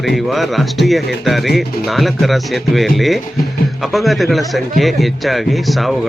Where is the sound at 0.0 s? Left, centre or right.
Centre.